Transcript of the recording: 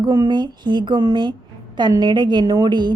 ಹಾಗೊಮ್ಮೆ ಹೀಗೊಮ್ಮೆ ತನ್ನೆಡೆಗೆ ನೋಡಿ.